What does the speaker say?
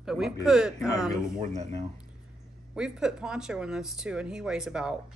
But we put, he might be a little more than that now. We've put Poncho in this too, and he weighs about